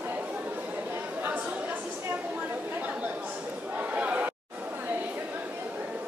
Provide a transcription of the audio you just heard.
Ach so, das ist der, wo man klettern muss.